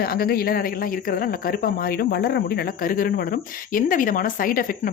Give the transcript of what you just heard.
அங்கங்கே இளநரைகள்லாம் இருக்கிறதெல்லாம் நல்லா கருப்பாக மாறிடும். வளர்ற முடி நல்லா கருகருன்னு வளரும். எந்த விதமான சைடு எஃபெக்ட்.